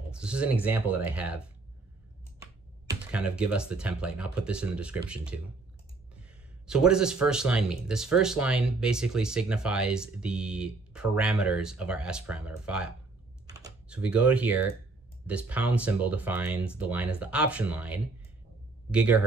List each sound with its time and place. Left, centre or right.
0.1 s speech: centre
2.9 s speech: centre
6.7 s speech: centre